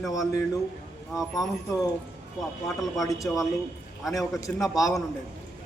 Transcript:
వాళ్ళు వీళ్ళు పాములతో పాటలు పాడించే వాళ్ళు అనే ఒక చిన్న భావన ఉండేది.